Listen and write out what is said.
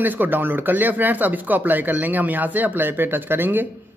इसको डाउनलोड कर लिया फ्रेंड्स। अब इसको अप्लाई कर लेंगे हम, यहाँ से अप्लाई पे टच करेंगे।